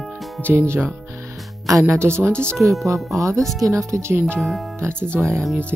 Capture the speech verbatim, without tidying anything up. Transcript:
ginger. And I just want to scrape off all the skin of the ginger. That is why I'm using.